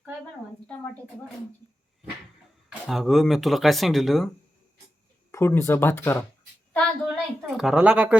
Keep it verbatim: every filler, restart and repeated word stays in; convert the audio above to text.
काय बनवायचं? टमाटे तर बनवायचे. अगं, मी तुला काय सांगितलं? फोडणीचा भात करा. तांदूळ नाही तर. करा लागा. काय?